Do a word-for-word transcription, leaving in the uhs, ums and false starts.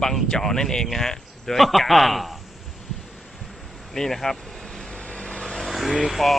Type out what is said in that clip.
บังจ่อนั่นเองนะฮะ โดยการ นี่นะครับ มือปอ